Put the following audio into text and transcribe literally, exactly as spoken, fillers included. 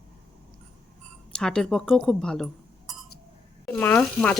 হার্টের পক্ষেও খুব ভালো। মা মাছ।